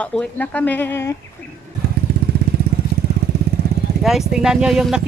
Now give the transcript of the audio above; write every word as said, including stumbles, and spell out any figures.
Uwi na kami. Guys, tingnan nyo yung nakita.